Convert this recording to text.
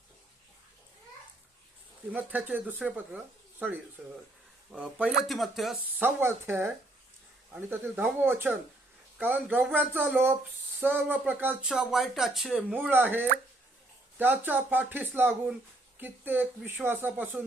तिमथ्याचे दुसरे पत्र, सॉरी, पहिले तीमथ्य 6वा अध्याय आणि त्यातील 10वं वचन. कारण द्रव्यांचा लोभ सर्व प्रकारच्या वाईटाचे मूळ आहे. त्याच्या पाठीस लागून कित्येक विश्वासापासून.